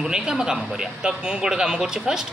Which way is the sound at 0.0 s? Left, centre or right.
Centre.